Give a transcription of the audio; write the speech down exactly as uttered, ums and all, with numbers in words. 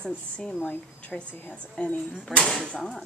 Doesn't seem like Tracy has any braces on.